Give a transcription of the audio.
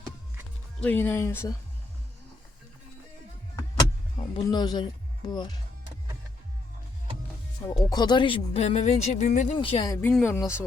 Bu da yine aynısı. Bunda özel bu var. Abi o kadar hiç BMW'nin içine binmedim ki yani bilmiyorum nasıl.